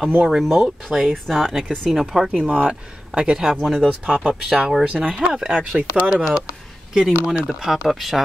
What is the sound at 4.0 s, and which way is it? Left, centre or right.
Speech, right.